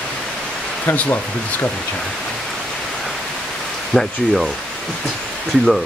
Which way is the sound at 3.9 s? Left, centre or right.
Centre.